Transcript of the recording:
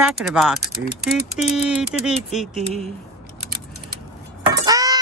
Jack in the Box. Do, do, do, do, do, do, do.